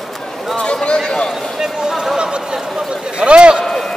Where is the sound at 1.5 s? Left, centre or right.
Centre.